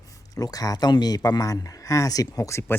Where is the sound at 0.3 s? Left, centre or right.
Left.